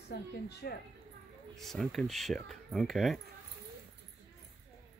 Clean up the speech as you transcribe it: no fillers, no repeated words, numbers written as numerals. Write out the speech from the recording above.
Sunken ship. Sunken ship. Okay.